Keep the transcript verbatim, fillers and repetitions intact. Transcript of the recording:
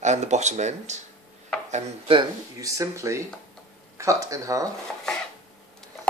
and the bottom end, and then you simply cut in half.